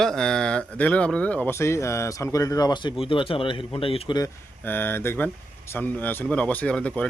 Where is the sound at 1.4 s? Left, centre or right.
Left.